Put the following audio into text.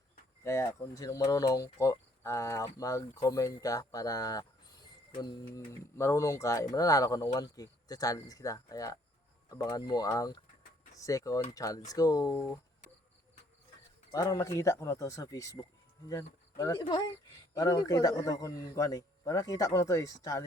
Kaya kung sinong marunong, mag-comment ka para kung marunong ka, eh, mananalo ka ng 1K. Challenge kita. Kaya abangan mo ang second challenge ko. Parang nakita ko na to sa Facebook. Diyan. Parang nakita ko to kung kuan eh. Parang nakita ko na to eh sa challenge.